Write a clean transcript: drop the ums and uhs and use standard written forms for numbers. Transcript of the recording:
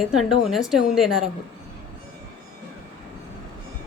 थंड होण्यास ठेवून देणार आहोत.